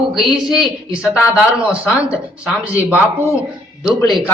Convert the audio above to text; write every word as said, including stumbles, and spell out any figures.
કહી છે એ સતાધારનો સંત શામજી બાપુ દુબળી.